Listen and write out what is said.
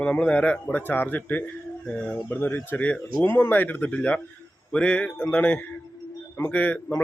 അപ്പോൾ നമ്മൾ നേരെ ഇവിടെ ചാർജ് ഇട്ട് ഇവിടുന്ന് ഒരു ചെറിയ റൂമൊന്നായിട്ട് എടുത്തിട്ടില്ല. ഒരു എന്താണ് നമുക്ക് നമ്മൾ.